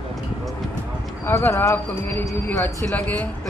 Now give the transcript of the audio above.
अगर आपको मेरी वीडियो अच्छी लगे तो।